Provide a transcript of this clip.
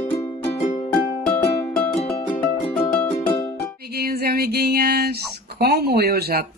Amiguinhos e amiguinhas, como eu já